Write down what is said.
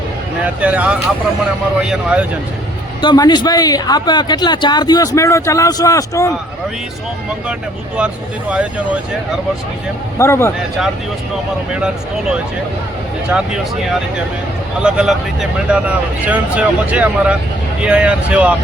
અને અત્યારે આ પ્રમાણે અમારું અહીંયાનું આયોજન છે. તો મનીષભાઈ, આપ કેટલા 4 દિવસ મેળો ચલાવશો આ સ્ટોલ? હા, રવિ, સોમ, મંગળ ને બુધવાર સુધીનું આયોજન હોય છે હર વર્ષની જેમ. અને 4 દિવસનો અમારો મેળાનો સ્ટોલ હોય છે અને 4 દિવસની આ રીતે અમે અલગ અલગ રીતે મેળાના સ્વયંસેવકો છે અમારા, એ અહીંયા સેવા આપે.